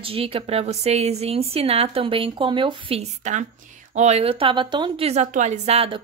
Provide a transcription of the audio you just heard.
Dica pra vocês e ensinar também como eu fiz, tá? Ó, eu tava tão desatualizada.